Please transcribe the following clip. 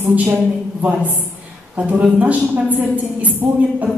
«Случайный вальс», который в нашем концерте исполнит.